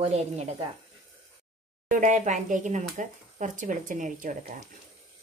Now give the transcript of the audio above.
പോലെ അരിഞ്ഞെടുക്കാം. ചൂടായ പാനിലേക്ക് നമുക്ക് കുറച്ച് വെളിച്ചെണ്ണ ഒഴിച്ചു കൊടുക്കാം.